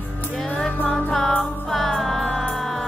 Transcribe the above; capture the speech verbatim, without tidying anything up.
ยืนมองท้องฟ้า